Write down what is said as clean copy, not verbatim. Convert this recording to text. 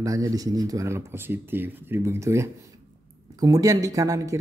Tandanya di sini itu adalah positif. Jadi begitu ya. Kemudian di kanan kiri.